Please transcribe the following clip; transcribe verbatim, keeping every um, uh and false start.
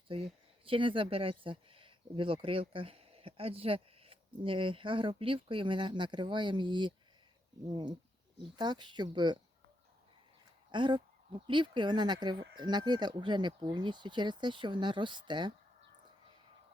Чи не забереться білокрилка, адже агроплівкою ми накриваємо її так, щоб агроплівкою вона накрита вже не повністю, через те, що вона росте.